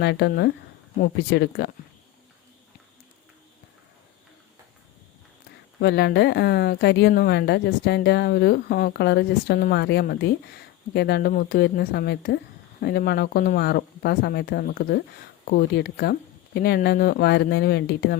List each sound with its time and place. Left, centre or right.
0.0 s speech: left
5.8 s speech: left